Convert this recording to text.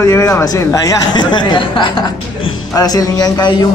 Diego Maciel. Ah, ya. Ahora sí, el Ninja Kaiju.